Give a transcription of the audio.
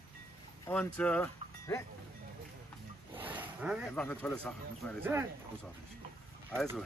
Und einfach eine tolle Sache, muss man ehrlich sagen. Großartig. Also.